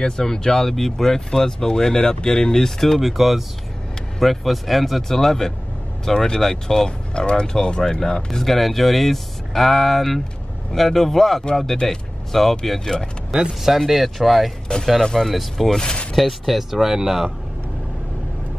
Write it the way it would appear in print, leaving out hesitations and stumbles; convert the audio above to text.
Get some Jollibee breakfast, but we ended up getting these two because breakfast ends at 11. It's already like 12, around 12 right now. Just gonna enjoy this and I'm gonna do a vlog throughout the day. So I hope you enjoy. Let's Sunday a try. I'm trying to find the spoon. Test right now.